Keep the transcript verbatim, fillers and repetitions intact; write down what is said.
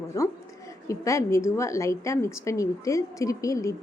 வரும். இப்போ மெதுவாக லைட்டாக மிக்ஸ் பண்ணி விட்டு திருப்பி லிட்.